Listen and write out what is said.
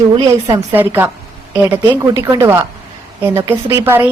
ജൂളിയായി സംസാരിക്കാം, ഏട്ടത്തെയും കൂട്ടിക്കൊണ്ടുവാ എന്നൊക്കെ ശ്രീ.